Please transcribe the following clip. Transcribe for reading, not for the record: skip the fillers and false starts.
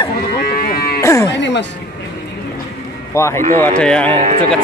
Ini Mas. Wah, itu ada yang kecil-kecil.